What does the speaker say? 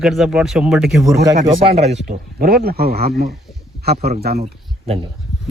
इकडचा प्लॉट 100% बुरका किंवा पांढरा दिसतो, बरोबर ना? हो, हा फरक जाणवतो. धन्यवाद.